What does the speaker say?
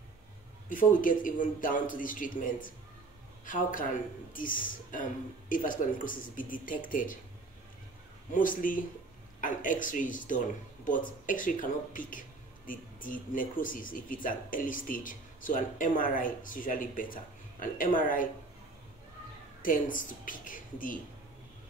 Before we get even down to this treatment, how can this avascular necrosis be detected? Mostly an X-ray is done, but X-ray cannot pick the necrosis if it's an early stage. So an MRI is usually better. An MRI tends to pick the